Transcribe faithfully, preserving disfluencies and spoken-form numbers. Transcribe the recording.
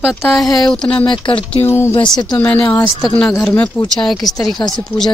पता है उतना मैं करती हूँ। वैसे तो मैंने आज तक ना घर में पूछा है किस तरीक़ा से पूजा।